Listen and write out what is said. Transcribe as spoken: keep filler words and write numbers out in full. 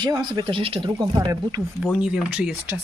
Wzięłam sobie też jeszcze drugą parę butów, bo nie wiem, czy jest czas.